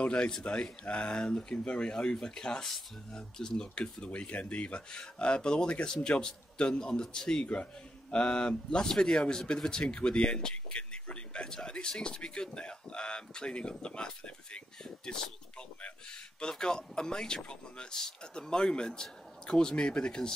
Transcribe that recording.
Day today and looking very overcast. Doesn't look good for the weekend either. But I want to get some jobs done on the Tigra. Last video was a bit of a tinker with the engine, getting it running better, and it seems to be good now. Cleaning up the MAF and everything did sort the problem out. But I've got a major problem that's at the moment causing me a bit of concern.